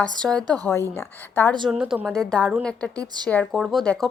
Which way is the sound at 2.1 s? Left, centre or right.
Centre.